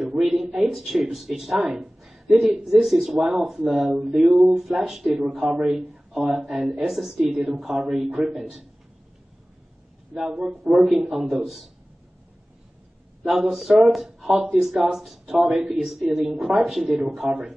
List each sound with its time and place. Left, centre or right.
0.0 s a sound: centre
0.6 s speech: centre
5.3 s a woman's voice: centre
6.4 s speech: centre
7.2 s speech: centre
7.7 s a woman's voice: centre
10.5 s speech: centre
13.2 s speech: centre
15.4 s a woman's voice: centre